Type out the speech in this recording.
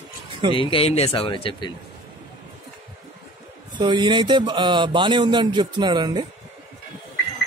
ఇంకా ఏం లేదు సార్ చెప్పింది. సో ఈయనైతే బానే ఉంది అని చెప్తున్నాడు అండి.